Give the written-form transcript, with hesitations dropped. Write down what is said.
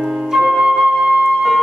(no speech)